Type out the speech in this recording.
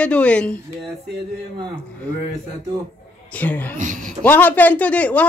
You doing? Yeah, I see you doing, man. Rehearsal too. Yeah. What happened to the? What